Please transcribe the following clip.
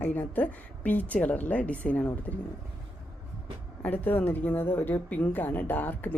അതിനകത്ത് പീച്ച് കളറിലെ ഡിസൈനാണ് കൊടുത്തിരിക്കുന്നത്. അടുത്ത് വന്നിരിക്കുന്നത് ഒരു പിങ്കാണ്, ഡാർക്ക്.